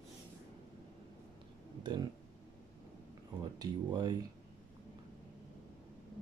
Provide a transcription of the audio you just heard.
Then our dy.